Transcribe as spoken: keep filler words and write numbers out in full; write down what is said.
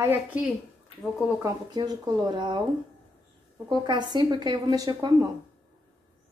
Aí aqui, vou colocar um pouquinho de colorau. Vou colocar assim porque aí eu vou mexer com a mão.